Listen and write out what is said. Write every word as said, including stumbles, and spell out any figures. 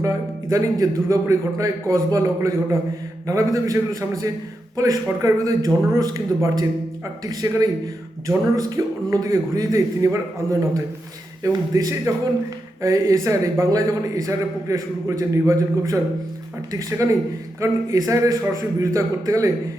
ইদানিং যে দুর্গাপুরের ঘটনায়, কসবা ল কলেজের ঘটনা, নানাবিধ বিষয়গুলো সামনে এসেছে। ফলে সরকারের বিরুদ্ধে জনরোষ কিন্তু বাড়ছে। আর ঠিক সেখানেই জনরোষকে অন্যদিকে ঘুরিয়ে দিয়ে তিনি এবার আন্দোলন নামতেন। এবং দেশে যখন এসআইআর, বাংলায় যখন এসআইআর প্রক্রিয়া শুরু করেছেন নির্বাচন কমিশন, আর ঠিক সেখানেই, কারণ এসআইআর এর সরাসরি বিরোধিতা করতে গেলে।